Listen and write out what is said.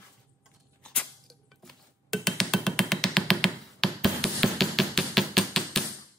(no speech)